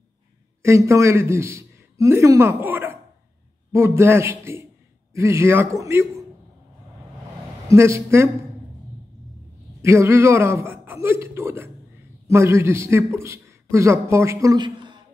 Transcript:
Então ele disse: nem uma hora pudeste vigiar comigo? Nesse tempo, Jesus orava a noite toda, mas os discípulos, os apóstolos,